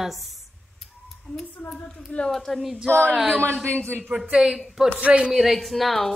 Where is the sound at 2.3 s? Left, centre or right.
Centre.